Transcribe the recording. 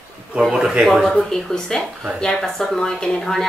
পৰ্বটো শেষ হৈছে। ইয়াৰ পাছত মই কেনেধৰণে।